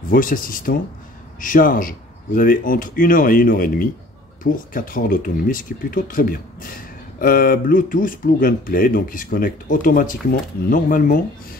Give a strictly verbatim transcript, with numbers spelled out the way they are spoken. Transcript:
Voice Assistant, charge, vous avez entre une heure et une heure trente pour quatre heures d'autonomie, ce qui est plutôt très bien. Euh, Bluetooth Plug and Play, donc il se connecte automatiquement normalement.